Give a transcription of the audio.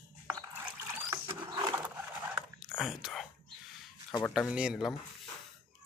এই তো খাবারটা আমি নিয়ে নিলাম।